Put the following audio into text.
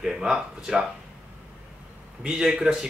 フレームはこちら、 BJ クラシッ。